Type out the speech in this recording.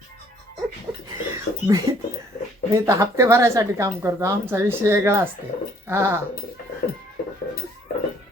मी तर हप्ते भरायसाठी काम करतो, आमचा विषय वेगळा असते. हा.